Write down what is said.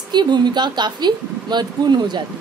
इसकी भूमिका काफी महत्वपूर्ण हो जाती है।